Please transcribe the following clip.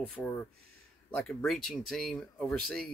For like a breaching team overseas.